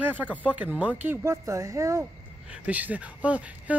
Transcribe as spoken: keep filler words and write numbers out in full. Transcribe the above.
Laugh like a fucking monkey? What the hell? Then she said, oh,